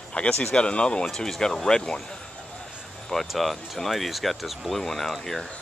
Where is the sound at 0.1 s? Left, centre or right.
Left.